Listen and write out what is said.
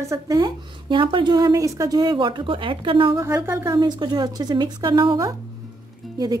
कर सकते हैं। यहाँ पर जो है हमें इसका जो है वाटर को ऐड करना होगा, हल्का हल्का हमें इसको जो है अच्छे से मिक्स करना होगा। ये देखिए।